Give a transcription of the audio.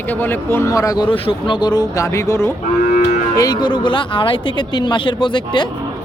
বলে পন মরা গরু, শুকনো গরু, গাভী গরু। এই গরুগুলা 2.5 থেকে 3 মাসের প্রজেক্টে।